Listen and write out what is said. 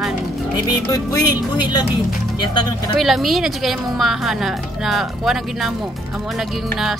Buhi, buhi lagi. Kaya tagan ka na. Uy, lami na jud kay mong maha na kuha na gyud namo. Amo na gyud na.